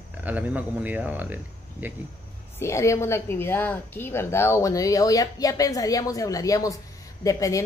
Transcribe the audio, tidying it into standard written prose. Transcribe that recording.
A la misma comunidad de aquí. Sí, haríamos la actividad aquí, ¿verdad? O bueno, ya pensaríamos y hablaríamos dependiendo.